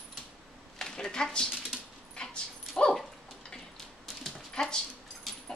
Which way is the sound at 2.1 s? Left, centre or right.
Centre.